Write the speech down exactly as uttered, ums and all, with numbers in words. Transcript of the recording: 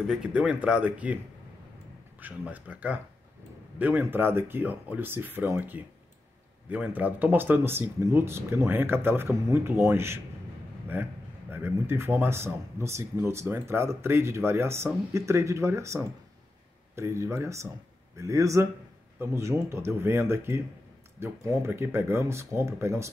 Vê que deu entrada aqui, puxando mais para cá, deu entrada aqui, ó, olha o cifrão aqui. Deu entrada. Tô mostrando nos cinco minutos, porque no Renko a tela fica muito longe, né? É muita informação. Nos cinco minutos deu entrada, trade de variação e trade de variação. Trade de variação. Beleza? Tamo junto, ó, deu venda aqui, deu compra aqui, pegamos, compra, pegamos.